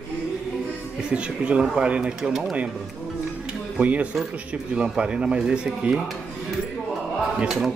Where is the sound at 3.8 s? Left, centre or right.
Centre.